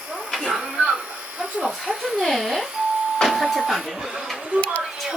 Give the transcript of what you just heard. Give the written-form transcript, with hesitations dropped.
삼촌 막 살쪘네. 살쪘단 게.